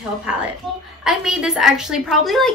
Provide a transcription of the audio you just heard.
Palette. I made this actually probably like